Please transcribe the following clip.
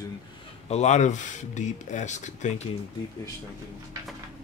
And a lot of deep-esque thinking, deep-ish thinking.